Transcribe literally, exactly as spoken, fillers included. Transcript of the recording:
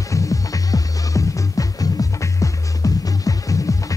(no speech)